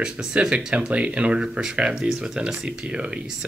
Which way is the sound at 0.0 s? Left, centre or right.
Centre.